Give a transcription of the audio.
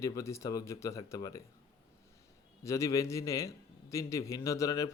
প্রতিস্থাপক যুক্ত থাকতে পারে। যদি বেনজিনে তিনটি ভিন্ন ধরনের।